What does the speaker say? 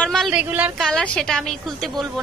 Normal regular colour, সেটা আমি খুলতে বলবো।